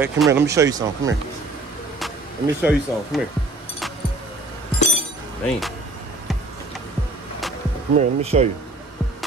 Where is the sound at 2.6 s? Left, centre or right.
Centre.